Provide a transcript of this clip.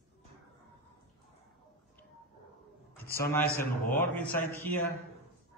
It's so nice and warm inside here.